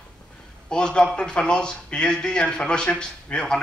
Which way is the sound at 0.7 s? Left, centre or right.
Centre.